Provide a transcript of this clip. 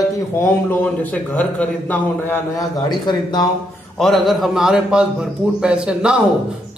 कि home loan, जैसे घर खरीदना हो, नया नया गाड़ी खरीदना हो, और अगर हमारे पास भरपूर पैसे ना हो।